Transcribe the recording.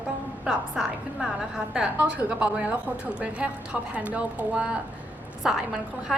ต้องปรับสายขึ้นมานะคะ แต่ต้องถือกระเป๋าตัวนี้แล้วเขาถือเป็นแค่ top handle เพราะว่า สายมันค่อนข้าง